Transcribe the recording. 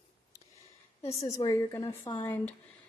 This is where you're going to find